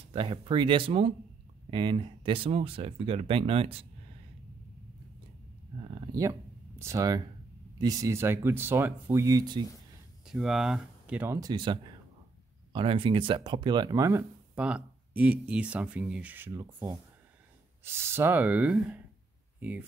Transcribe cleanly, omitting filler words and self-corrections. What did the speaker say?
They have predecimal and decimal. So if we go to banknotes, yep. So this is a good site for you to get onto. So I don't think it's that popular at the moment, but it is something you should look for. So if